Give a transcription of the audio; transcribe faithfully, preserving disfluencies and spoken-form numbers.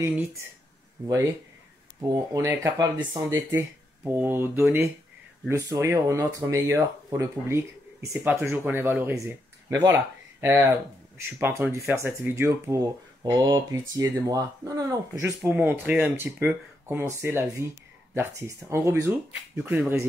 Limite, vous voyez, pour, on est capable de s'endetter pour donner le sourire au notre meilleur pour le public, et c'est pas toujours qu'on est valorisé. Mais voilà, euh, je suis pas en train de faire cette vidéo pour oh pitié de moi. Non, non, non, juste pour montrer un petit peu comment c'est la vie d'artiste. Un gros bisou du Clown Brésil.